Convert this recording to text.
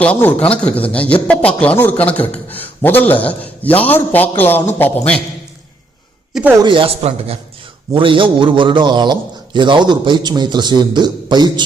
ஒரு கணக்கு இருக்குதுங்க. எப்போ பார்க்கலான்னு ஒரு கணக்கு இருக்கு. முதல்ல யார் பார்க்கலான்னு பார்ப்போமே. இப்போ ஒரு ஆஸ்பிரண்ட்டுங்க, முறையாக ஒரு வருடம் காலம் ஏதாவது ஒரு பயிற்சி மையத்தில் சேர்ந்து பயிற்சி